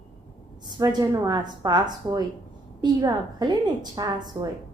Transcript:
સ્વજનો આસપાસ હોય, પીવા ભલે ને છાસ હોય.